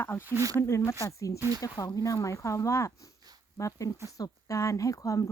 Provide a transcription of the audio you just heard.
เอาชีวิตคนอื่นมาตัดสินชีวิตเจ้าของพี่น้องหมายความว่า มาเป็นประสบการณ์ให้ความ